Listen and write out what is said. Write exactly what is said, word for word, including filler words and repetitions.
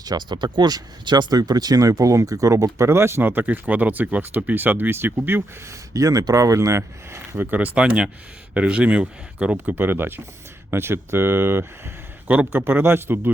Часто. Також частою причиною поломки коробок передач на таких квадроциклах сто п'ятдесят двісті кубів є неправильне використання режимів коробки передач. Значить, е, коробка передач тут дуже